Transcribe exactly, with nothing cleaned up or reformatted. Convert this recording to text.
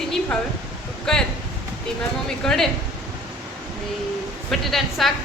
નહીં ફાવે, તું કર. તે મારી મમ્મી ઘડે ને બટેટાનું શાક.